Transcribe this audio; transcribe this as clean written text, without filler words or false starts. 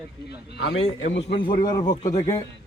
আমি এমুসমেন্ট পরিবারের পক্ষ থেকে।